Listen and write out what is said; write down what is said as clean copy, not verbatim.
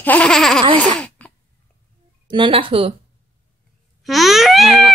Alexa. Nona who?